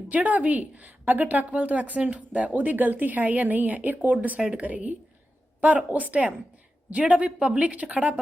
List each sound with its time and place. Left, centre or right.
0.1 s a woman's voice: right